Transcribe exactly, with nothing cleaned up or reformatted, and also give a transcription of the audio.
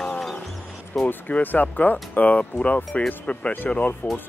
तो उसकी वजह से आपका पूरा फेस पे प्रेशर और फोर्स।